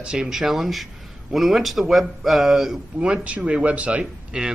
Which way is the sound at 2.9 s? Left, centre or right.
Centre.